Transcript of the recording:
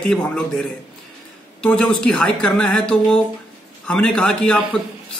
है वो हम लोग दे रहे हैं। तो जब उसकी हाइक करना है तो वो हमने कहा कि आप।